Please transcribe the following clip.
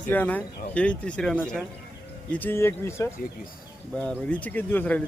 तिसऱ्यानं आहे, हे तिसऱ्यानंच आहे. हिची 1.20. 21. बरं, हिची किती दिवस राहिले?